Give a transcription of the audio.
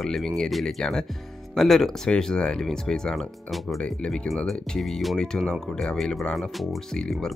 Living ഏരിയയിലേക്കാണ്. നല്ലൊരു spacious living സ്പേസാണ് നമുക്കിവിടെ ലഭിക്കുന്നത്. TV യൂണിറ്റും നമുക്കിവിടെ അവൈലബിൾ ആണ്. Fall ceiling work.